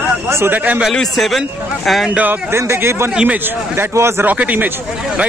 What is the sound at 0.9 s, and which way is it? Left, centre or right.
A man's voice, centre.